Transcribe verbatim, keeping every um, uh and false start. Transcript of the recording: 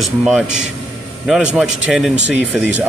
Much, not as much tendency for these.